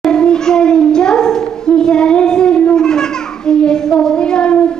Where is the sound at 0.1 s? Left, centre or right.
Centre.